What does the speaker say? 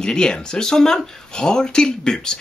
Ingredienser som man har till buds.